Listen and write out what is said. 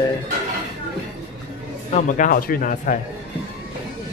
那我们刚好去拿菜。